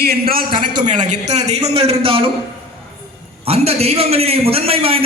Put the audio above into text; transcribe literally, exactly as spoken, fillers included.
என்றால் தனக்கு மேல எத்தனை தெய்வங்கள் இருந்தாலும் அந்த தெய்வங்களிலே முதன்மை வாய்ந்த.